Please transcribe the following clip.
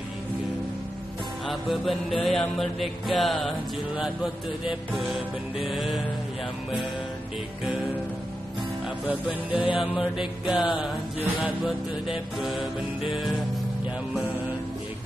Apa benda yang merdeka, jilat botok depa benda yang merdeka. Apa benda yang merdeka, jilat botok depa benda yang merdeka.